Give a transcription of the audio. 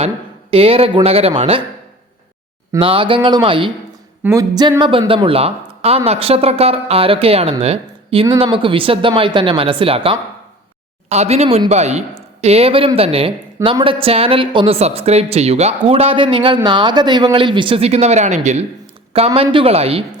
ഏറെ ഗുണകരമാണ്. നാഗങ്ങളുമായി മുജ്ജന്മ ബന്ധമുള്ള ആ നക്ഷത്രക്കാർ ആരൊക്കെയാണെന്ന് ഇന്ന് നമുക്ക് വിശദമായി തന്നെ മനസ്സിലാക്കാം. അതിനു മുൻപായി ഏവരും തന്നെ നമ്മുടെ ചാനൽ ഒന്ന് സബ്സ്ക്രൈബ് ചെയ്യുക. കൂടാതെ നിങ്ങൾ നാഗദൈവങ്ങളിൽ വിശ്വസിക്കുന്നവരാണെങ്കിൽ കമൻറ്റുകളായി